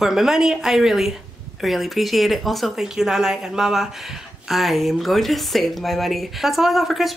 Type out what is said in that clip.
For my money. I really, really appreciate it. Also, thank you, Nanay and Mama. I am going to save my money. That's all I got for Christmas.